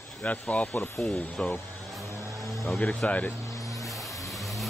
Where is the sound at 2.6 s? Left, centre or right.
Left.